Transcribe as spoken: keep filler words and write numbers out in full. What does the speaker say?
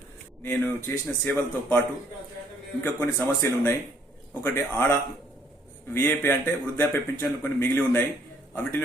నేను చేసిన సేవలతో పాటు ఇంకా కొన్ని సమస్యలు ఉన్నాయి. ఒకటి ఆడ విఏపి అంటే వృద్ధాప్య పింఛన్లు కొన్ని మిగిలి ఉన్నాయి. వాటిని.